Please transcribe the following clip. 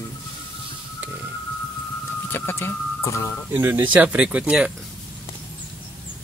Oke. Tapi cepat ya, kur loro. Indonesia berikutnya.